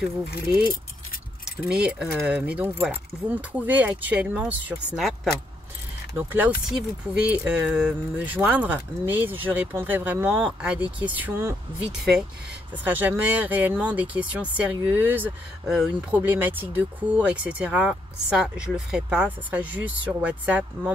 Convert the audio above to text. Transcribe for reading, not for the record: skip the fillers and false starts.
Que vous voulez. Mais donc voilà, vous me trouvez actuellement sur Snap. Donc là aussi, vous pouvez me joindre, mais je répondrai vraiment à des questions vite fait. Ça sera jamais réellement des questions sérieuses, une problématique de cours, etc. Ça, je le ferai pas. Ça sera juste sur WhatsApp.